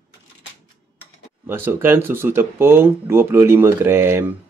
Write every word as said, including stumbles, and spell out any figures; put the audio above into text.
Masukkan susu tepung dua puluh lima gram.